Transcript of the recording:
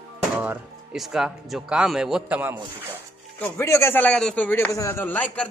और इसका जो काम है वो तमाम हो चुका है। तो वीडियो कैसा लगा दोस्तों, वीडियो पसंद आया तो लाइक कर।